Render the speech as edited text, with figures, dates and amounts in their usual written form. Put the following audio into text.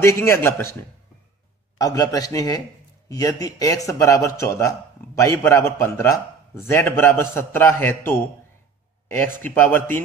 देखेंगे अगला प्रश्न। अगला प्रश्न है, यदि x बराबर 14, y बराबर 15, z बराबर 17 है तो x की पावर 3।